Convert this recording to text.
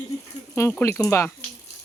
കുളിക്കുമ്പാ.